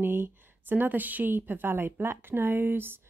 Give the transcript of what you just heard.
It's another sheep, a Valais Blacknose.